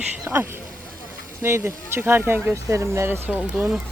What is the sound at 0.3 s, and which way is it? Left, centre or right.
Speech, right.